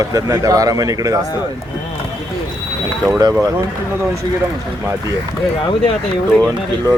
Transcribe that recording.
बसल्यात नाही त्या 12 महिने इकडेच असतात. आणि केवढ्या बघा. 2 किलो 200 ग्राम असेल. मादी आहे. राहू दे आता एवढे. 2 किलो.